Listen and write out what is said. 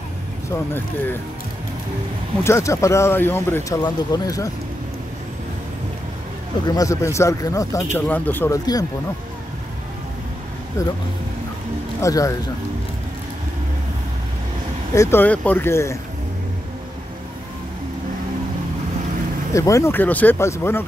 Son muchachas paradas y hombres charlando con ellas. Lo que me hace pensar que no están charlando sobre el tiempo, ¿no? Pero allá ellas. Esto es porque es bueno que lo sepa, es bueno.